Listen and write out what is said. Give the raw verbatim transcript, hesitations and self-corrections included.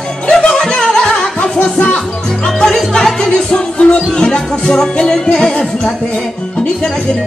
Ni mɔgɔ ɲara ka fɔ sa, a barika jeli sɔn kulo b'i la ka sɔrɔ kelen tɛ fila tɛ ni kɛra jeli.